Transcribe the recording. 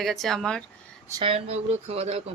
গেছে আমার, সায়নবাবুরও খাওয়া দাওয়া।